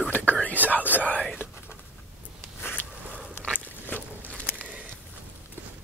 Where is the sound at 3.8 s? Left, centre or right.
Left.